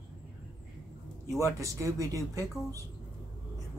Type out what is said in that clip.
You want the Scooby-Doo pickles?